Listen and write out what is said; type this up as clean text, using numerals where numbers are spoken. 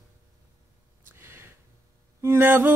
Never.